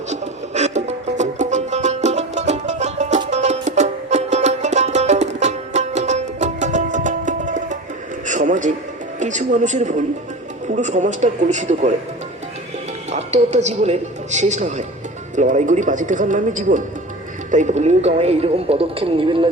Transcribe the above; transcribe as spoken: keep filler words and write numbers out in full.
সমাজে কিছু মানুষের ভুল পুরো সমাজটা কলুষিত করে। আত্মহত্যা জীবনের শেষ না হয়, লড়াই করি বাঁচি থাকার নামই জীবন। তাই ভুলেও গাঁয়ে এইরকম পদক্ষেপ নেবেন না।